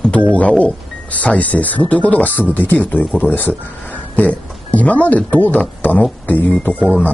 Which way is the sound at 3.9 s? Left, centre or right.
Left.